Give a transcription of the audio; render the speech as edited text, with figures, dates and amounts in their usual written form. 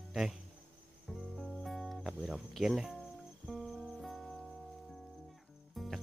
Đây là bưởi đỏ Phúc Kiến đây. Đặc.